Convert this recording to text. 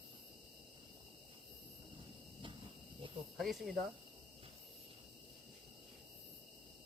또 가겠습니다.